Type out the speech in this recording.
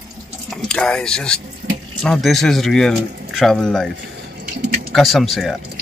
Guys, just now this is real travel life. कसम से यार।